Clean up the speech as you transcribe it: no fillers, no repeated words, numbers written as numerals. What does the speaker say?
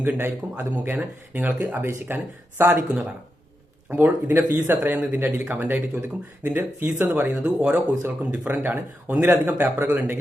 ഉണ്ടായിരിക്കും. അത് മുഖേന നിങ്ങൾക്ക് അപേക്ഷിക്കാൻ സാധിക്കുന്നതാണ്. അപ്പോൾ ഇതിന്റെ ഫീസ് എത്രയെന്ന് ഇതിന്റെ അടിയിൽ കമന്റായിട്ട് ചോദിക്കും. ഇതിന്റെ ഫീസ് എന്ന് പറയുന്നത് ഓരോ കോഴ്സുകൾക്കും ഡിഫറന്റ് ആണ്. ഒന്നിലധികം പേപ്പറുകൾ ഉണ്ടെങ്കിൽ.